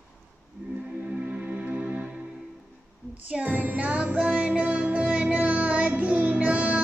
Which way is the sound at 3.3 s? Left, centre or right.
Right.